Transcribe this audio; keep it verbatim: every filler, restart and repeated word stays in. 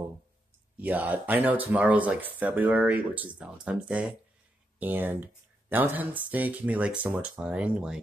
Yeah, I know tomorrow's like February, which is Valentine's Day, and Valentine's Day can be like so much fun. Like,